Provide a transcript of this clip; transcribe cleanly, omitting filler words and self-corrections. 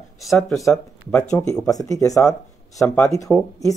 100% बच्चों की उपस्थिति के साथ संपादित हो। इस।